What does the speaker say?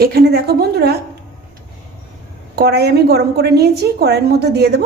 এখানে দেখো বন্ধুরা, কড়াই আমি গরম করে নিয়েছি। কড়াইয়ের মধ্যে দিয়ে দেবো।